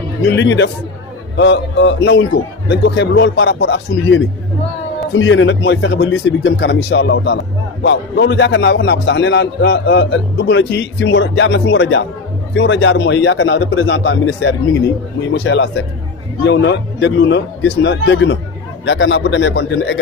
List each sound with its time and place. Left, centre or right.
0.2 s a man's voice: left